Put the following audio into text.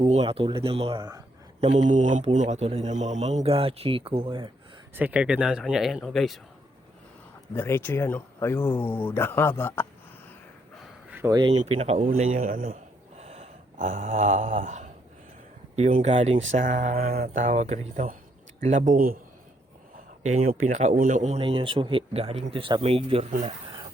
Bunga katulad ng mga namumungang puno katulad ng mga mangga, chico, ayan. Kasi kagandahan sa kanya, ayan, oh guys, oh. Diretso yan, oh. Ayun, haba. So, ayan yung pinakauna niyang ano, yung galing sa tawag rito, labong. Ayan yung pinakaunang-una niyang suhi, galing to sa major na.